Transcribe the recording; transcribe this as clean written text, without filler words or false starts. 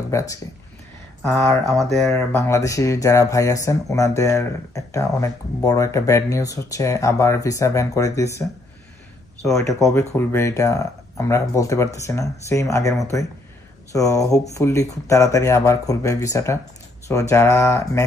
লাগবে আজকে। আর আমাদের বাংলাদেশি যারা ভাই আছেন ওনাদের একটা অনেক বড় একটা ব্যাড নিউজ হচ্ছে, আবার ভিসা ব্যান করে দিয়েছে। সো এটা কবে খুলবে এটা আমরা বলতে পারতেছি না, সেম আগের মতোই। সো হোপফুলি খুব তাড়াতাড়ি আবার খুলবে ভিসাটা। সো যারা নেক্সট